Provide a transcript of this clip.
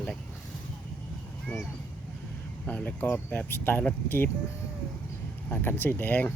เล็ก แล้วก็แบบสไตล์รถจี๊ป คันสีแดง